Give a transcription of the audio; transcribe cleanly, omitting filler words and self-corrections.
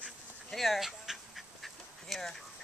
Here. Here.